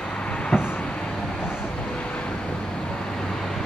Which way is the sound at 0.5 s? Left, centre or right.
Centre.